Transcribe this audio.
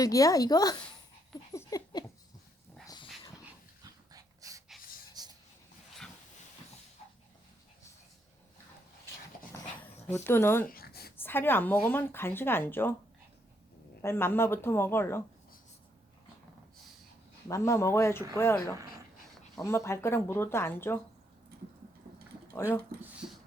기야 이거? 로또는 사료 안 먹으면 간식 안 줘. 빨리 맘마부터 먹어 얼른. 맘마 먹어야 줄 거야 얼른. 엄마 발가락 물어도 안 줘. 얼른.